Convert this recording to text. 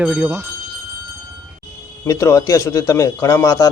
વિડીયોમાં. મિત્રો, અત્યાર સુધી તમે ઘણા માતા.